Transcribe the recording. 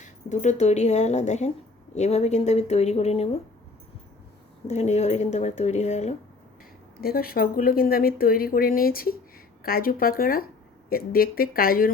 দুটো তৈরি হয়ে গেল। দেখেন এভাবে কিন্তু আমি তৈরি করে নেব। দেখেন এভাবে কিন্তু আমার তৈরি হয়ে গেল। দেখো সবগুলো কিন্তু আমি তৈরি করে নিয়েছি। কাজু পাকোড়া দেখতে কাজুর।